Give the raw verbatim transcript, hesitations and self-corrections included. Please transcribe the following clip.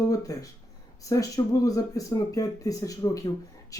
Теж. Все, що було записано п'ять тисяч років.